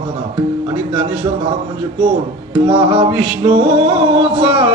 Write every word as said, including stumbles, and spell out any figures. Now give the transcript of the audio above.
आणि ज्ञानेश्वर महाराज म्हणजे कोण? महाविष्णूचा.